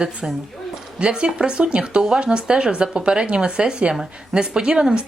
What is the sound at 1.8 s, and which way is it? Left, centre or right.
Speech, right.